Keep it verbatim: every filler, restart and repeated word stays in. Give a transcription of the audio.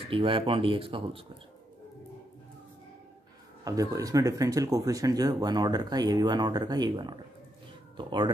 D y upon d x का whole square. अब देखो, इसमें डिफरेंशियल कोफिशिएंट जो है वन ऑर्डर का, ये भी वन ऑर्डर का, ये भी वन ऑर्डर का, तो ऑर्डर।